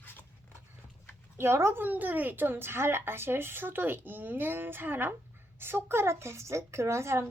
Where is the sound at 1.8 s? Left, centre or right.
Right.